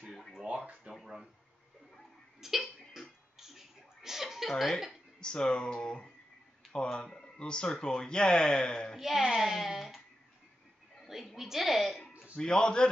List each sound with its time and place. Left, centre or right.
0.9 s a sound: right
2.4 s cough: centre
3.3 s a sound: centre
5.2 s speech: centre
8.9 s a child's voice: centre
11.1 s a child's voice: centre
12.4 s speech: centre